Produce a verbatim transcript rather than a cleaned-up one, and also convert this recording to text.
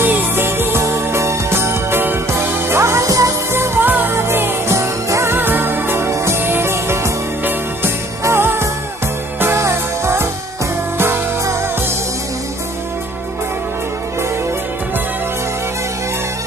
Di sini bahagia semua di dunia ini. Oh, oh, oh, oh.